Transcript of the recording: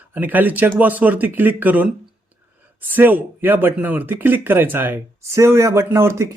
आणि खाली चेकबॉक्सवरती क्लिक करून सेव्ह या बटनावरती क्लिक करायचं आहे. सेव्ह या बटनावरती.